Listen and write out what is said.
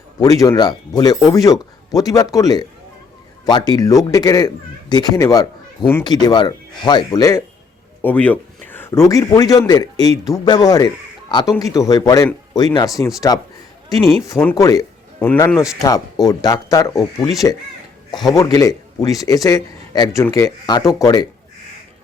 পরিজনরা বলে অভিযোগ। প্রতিবাদ করলে পার্টির লোক ডেকে দেখে নেওয়ার হুমকি দেওয়ার হয় বলে অভিযোগ। রোগীর পরিজনদের এই দুর্ব্যবহারের আতঙ্কিত হয়ে পড়েন ওই নার্সিং স্টাফ। তিনি ফোন করে অন্যান্য স্টাফ ও ডাক্তার ও পুলিশে খবর গেলে পুলিশ এসে একজনকে আটক করে।